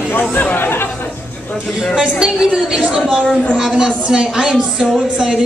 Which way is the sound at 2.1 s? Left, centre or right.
Centre.